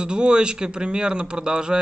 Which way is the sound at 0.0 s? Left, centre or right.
Right.